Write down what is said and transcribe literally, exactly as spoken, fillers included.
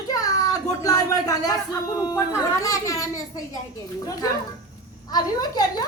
આ ગોટલા એમાં ઘાલ્યા છું. રોટલા કાળા મેસ થઈ જાય કેરીઓ. જોજો. આવી હોય કેરીઓ.